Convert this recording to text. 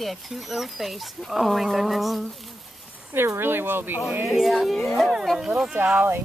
Yeah, cute little face. Oh my goodness. They're really well behaved. Yeah. Oh, little Dolly.